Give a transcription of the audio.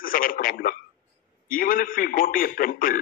Is our problem. Even if we go to a temple,